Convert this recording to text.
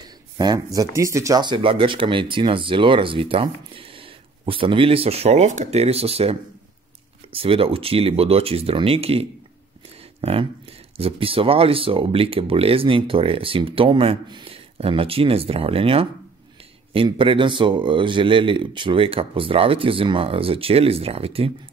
Ne, za tiste čase je bila grška medicina zelo razvita. Ustanovili so šolo, v kateri so se seveda učili bodoči zdravniki. Ne. Zapisovali so oblike bolezni, torej simptome, načine zdravljenja. In preden so želeli človeka pozdraviti oziroma začeli zdraviti,